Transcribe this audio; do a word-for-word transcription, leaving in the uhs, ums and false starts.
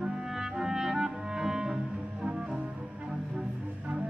(no speech)